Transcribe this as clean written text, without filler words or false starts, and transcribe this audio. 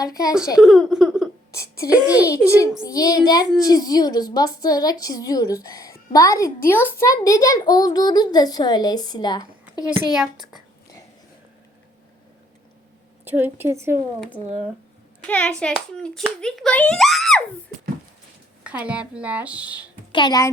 Arkadaşlar, titrediği için yeniden çiziyoruz. Bastırarak çiziyoruz. Bari diyorsan neden olduğunu da söyle Esila. Arkadaşlar, yaptık. Çok kötü oldu. Arkadaşlar, şimdi çizdik, boyayacağız. Kalemler. Kalem.